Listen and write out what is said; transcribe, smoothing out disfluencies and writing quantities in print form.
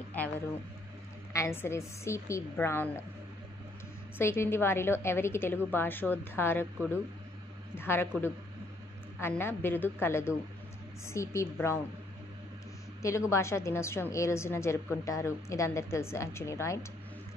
ఎవరు? Answer is CP Brown. So ఈ క్రింది వారిలో ఎవరికి తెలుగు భాషోద్ధారకుడు అన్న బిరుదు కలదు? CP Brown. Telugu భాషా దినోత్సవం ఏ రోజున జరుపుకుంటారు? ఇది అందరికి తెలుసు యాక్చువల్లీ, రైట్?